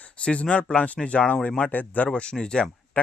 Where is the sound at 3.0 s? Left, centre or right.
Left.